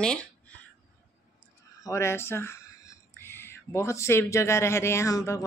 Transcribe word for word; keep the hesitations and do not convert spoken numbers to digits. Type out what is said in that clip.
और ऐसा बहुत सेफ जगह रह रहे हैं हम भगवान।